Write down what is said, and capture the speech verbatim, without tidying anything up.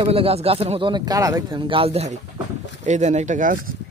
গাছ, গাছের মতো অনেক কাড়া দেখছেন, গাছ দেখাই। এই দেন একটা গাছ।